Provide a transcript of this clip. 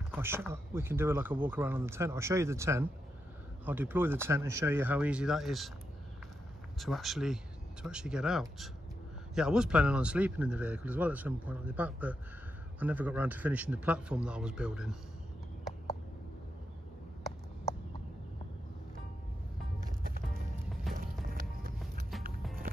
We can do it like a walk around on the tent. I'll show you the tent. I'll deploy the tent and show you how easy that is to actually get out. Yeah, I was planning on sleeping in the vehicle as well at some point on the back, but I never got round to finishing the platform that I was building.